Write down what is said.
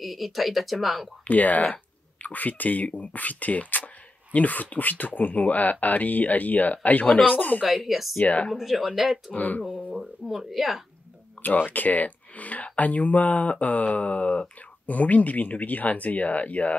Idakemangwa. Yeah, ufite nyine ufite ukuntu ari honest. Umuntu wanga umugayo, yes. Umuntu uri honnête, umuntu, yeah. Okay, hanyuma mu bindi bintu biri hanze ya.